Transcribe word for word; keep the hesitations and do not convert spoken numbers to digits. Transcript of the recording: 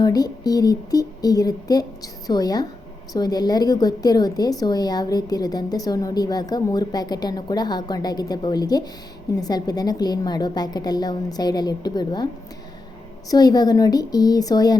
ನೋಡಿ, ಈ ರೀತಿ ಹೀಗಿರುತ್ತೆ ಸೋಯಾ. ಸೊ ಇದೆಲ್ಲರಿಗೂ ಗೊತ್ತಿರೋದೇ ಸೋಯಾ ಯಾವ ರೀತಿ ಇರೋದಂತ. ಸೊ ನೋಡಿ, ಇವಾಗ ಮೂರು ಪ್ಯಾಕೆಟನ್ನು ಕೂಡ ಹಾಕೊಂಡಾಗಿದೆ ಬೌಲಿಗೆ. ಇನ್ನು ಸ್ವಲ್ಪ ಇದನ್ನು ಕ್ಲೀನ್ ಮಾಡುವ, ಪ್ಯಾಕೆಟೆಲ್ಲ ಒಂದು ಸೈಡಲ್ಲಿ ಇಟ್ಟು ಬಿಡುವ. ಸೊ ಇವಾಗ ನೋಡಿ, ಈ ಸೋಯಾ.